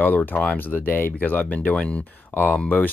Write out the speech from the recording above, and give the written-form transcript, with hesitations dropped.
Other times of the day, because I've been doing most